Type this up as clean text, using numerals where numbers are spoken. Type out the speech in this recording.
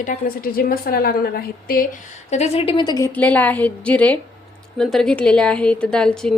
टाकण्यासाठी जे मसाला लागणार आहे ते, तर त्यासाठी मी इथं घेतलेला आहे जिरे, नंतर घेतलेले आहे इथं दालचिनी.